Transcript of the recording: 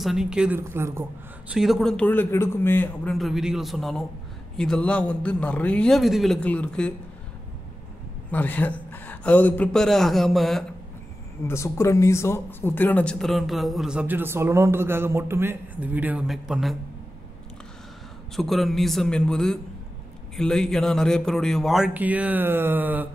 சனி கேது இருக்கிறதுல இருக்கும். ஸோ இதை கூட தொழிலை கெடுக்குமே அப்படின்ற விதிகளை சொன்னாலும் இதெல்லாம் வந்து நிறைய விதிவிலக்குகள் இருக்குது. நிறைய, அதாவது ப்ரிப்பேர் ஆகாமல் இந்த சுக்கிரன் நீசம் உத்திர நட்சத்திரன்ற ஒரு சப்ஜெக்டை சொல்லணுன்றதுக்காக மட்டுமே இந்த வீடியோவை மேக் பண்ணேன். சுக்கிரன் நீசம் என்பது இல்லை, ஏன்னா நிறைய பேருடைய வாழ்க்கையை.